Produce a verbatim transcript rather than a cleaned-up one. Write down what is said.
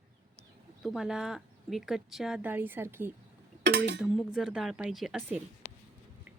तुम्हाला विकतच्या डाळीसारखी पिवळी धम्मुक जर डाळ पाहिजे असेल.